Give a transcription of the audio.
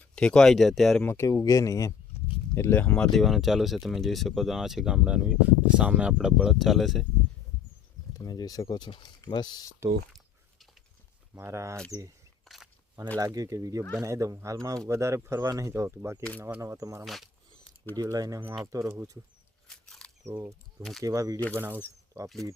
ઠેકો આવી જાય ત્યારે મકે ઉગે નહીં એમ, એટલે હમાર દેવાનું ચાલુ છે. તમે જોઈ શકો છો, આ છે ગામડાનું, સામે આપણા બળદ ચાલે છે, તમે જોઈ શકો છો. બસ, તો મારા જે મને લાગ્યું કે વિડીયો બનાવી દઉં. હાલમાં વધારે ફરવા નહીં જવાતું, બાકી નવા નવા તમારા માટે વિડીયો લઈને હું આવતો રહું છું. તો હું કેવા વિડીયો બનાવું છું, તો આપણી.